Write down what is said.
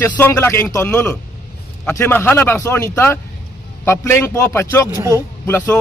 Kachesong ke lake ingtonnolo. Athema halabangso arni ta paplengpo pachokjipo pu laso.